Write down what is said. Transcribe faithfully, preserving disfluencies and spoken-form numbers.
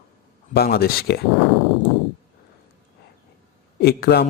বাংলাদেশকে। ইকরাম।